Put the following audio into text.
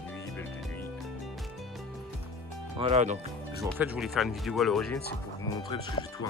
Nuit, belle de nuit. Voilà, donc en fait je voulais faire une vidéo à l'origine, c'est pour vous montrer, parce que j'ai tout.